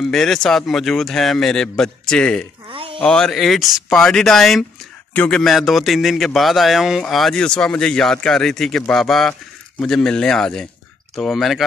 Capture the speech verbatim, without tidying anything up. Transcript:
मेरे साथ मौजूद हैं मेरे बच्चे और it's party time, क्योंकि मैं दो तीन दिन के बाद आया हूँ। आज ही उस वक्त मुझे याद कर रही थी कि बाबा मुझे मिलने आ जाएं, तो मैंने कहा।